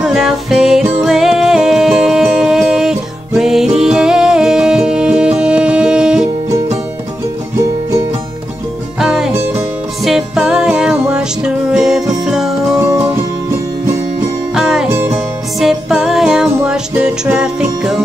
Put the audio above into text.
Now fade away, radiate. I sit by and watch the river flow. I sit by and watch the traffic go.